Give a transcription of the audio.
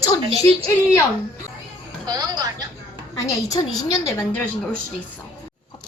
2021년. 변한 거 아니야? 아니야, 2020년도에 만들어진 게 올 수도 있어.